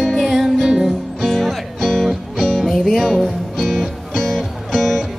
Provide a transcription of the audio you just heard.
Again, who knows? Maybe I will.